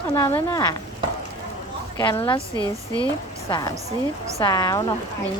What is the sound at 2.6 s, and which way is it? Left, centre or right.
Speech, centre.